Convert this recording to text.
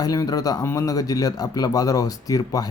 पाहिले मित्रांनो, तर अहमदनगर जिल्ह्यात आपल्याला बाजारभाव स्थिर पाहायला.